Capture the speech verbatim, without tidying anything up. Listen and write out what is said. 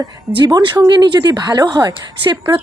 জীবন সঙ্গিনী যদি ভালো হয়, সে।